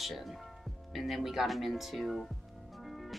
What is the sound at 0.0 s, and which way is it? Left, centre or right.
Speech, centre.